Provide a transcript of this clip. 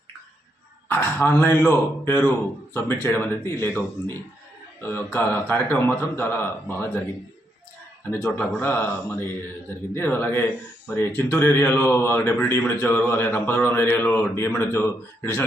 ఆన్లైన్లో పేరు సబ్మిట్ చేయడం అనేది లేట్ అవుతుంది. కార్యక్రమం మాత్రం చాలా బాగా జరిగింది. అన్ని చోట్ల కూడా మరి జరిగింది. అలాగే మరి చింతూరు ఏరియాలో డిప్యూటీ డిఎంహెచ్ఓ గారు, అలాగే రంపచోడవరం ఏరియాలో డిఎంహెచ్ఓ అడిషనల్.